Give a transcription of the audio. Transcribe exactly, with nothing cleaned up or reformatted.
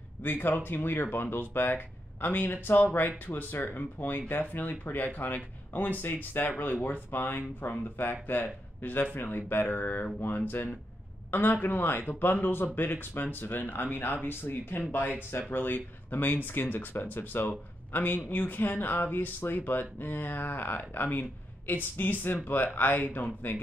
The Cuddle Team Leader bundle's back. I mean, it's alright to a certain point, definitely pretty iconic. I wouldn't say it's that really worth buying from the fact that there's definitely better ones, and I'm not gonna lie, the bundle's a bit expensive, and I mean, obviously you can buy it separately. The main skin's expensive, so, I mean, you can obviously, but, yeah, I, I mean, it's decent, but I don't think